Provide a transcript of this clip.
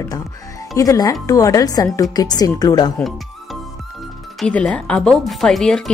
தான். இதில் 2 adults and 2 kids include ஆகும். இதில் அபவ் 5 இயர்.